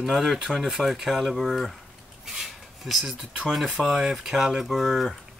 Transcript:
Another 25 caliber. This is the 25 caliber.